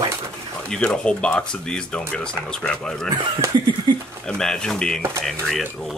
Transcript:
You get a whole box of these, don't get a single Scrap Wyvern. Imagine being angry at the